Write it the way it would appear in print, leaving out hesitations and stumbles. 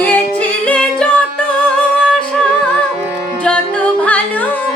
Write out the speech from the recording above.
দিয়েছিলে যত আশা, যত ভালো।